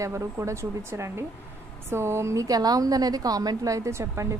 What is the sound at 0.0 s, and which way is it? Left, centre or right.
A woman's voice, right.